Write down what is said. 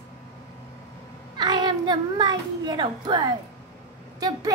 I am the mighty little bird. The